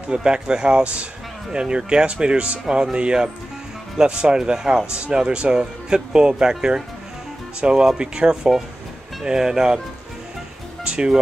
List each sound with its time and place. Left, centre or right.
0.1 s speech: right
10.8 s music: right